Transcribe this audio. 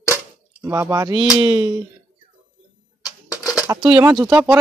বাবারি, আর তুই আমার জুতা পরে।